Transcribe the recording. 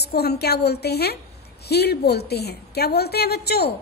इसको हम क्या बोलते हैं? हील बोलते हैं। क्या बोलते हैं बच्चों?